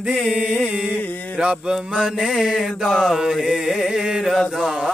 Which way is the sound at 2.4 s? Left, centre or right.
Centre.